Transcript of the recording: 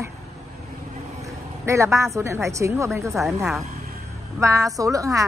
Đây là ba số điện thoại chính của bên cơ sở em Thảo. Và số lượng hàng.